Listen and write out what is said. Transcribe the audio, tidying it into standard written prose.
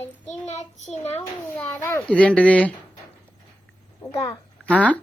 నచ్చిన ఉంగరం. ఇదేంటిది? గా. ఆ?